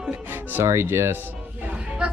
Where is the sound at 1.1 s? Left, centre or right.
Right.